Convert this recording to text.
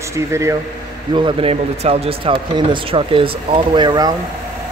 HD video, you will have been able to tell just how clean this truck is all the way around.